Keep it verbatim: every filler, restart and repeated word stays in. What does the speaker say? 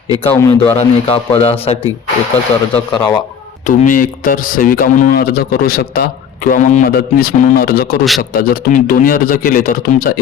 एका उमेदवाराने एका पदासाठी एकच अर्ज करावा. तुम्ही एकतर सेविका म्हणून अर्ज करू शकता किंवा मग मदतनीस म्हणून अर्ज करू शकता. जर तुम्ही दोन्ही अर्ज केले तर तुमचा.